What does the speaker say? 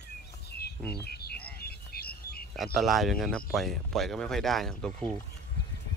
อันตรายเหมือนกันนะปล่อยก็ไม่ค่อยได้นะตัวผู้